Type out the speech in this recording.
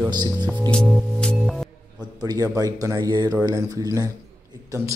और 650। बहुत बढ़िया बाइक बनाई है रॉयल एनफील्ड ने, एकदम।